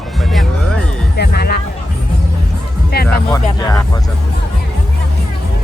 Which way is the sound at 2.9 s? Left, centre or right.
Left.